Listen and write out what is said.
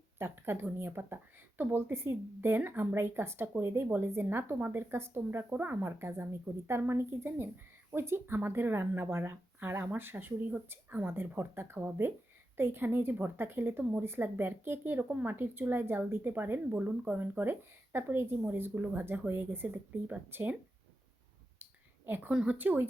টাটকা ধনিয়া পাতা। তো বলতেছি দেন আমরা এই কাজটা করে দেই, বলে যে না তোমাদের কাজ তোমরা করো, আমার কাজ আমি করি। তার মানে কি জানেন, ওই যে আমাদের রান্না বাড়া, আর আমার শাশুড়ি হচ্ছে আমাদের ভর্তা খাওয়াবে। তো এখানে এই যে ভর্তা খেলে তো মরিচ লাগবে, আর কে কে এরকম মাটির চুলায় জাল দিতে পারেন বলুন কমেন্ট করে। তারপরে এই যে মরিচগুলো ভাজা হয়ে গেছে দেখতেই পাচ্ছেন। এখন হচ্ছে ওই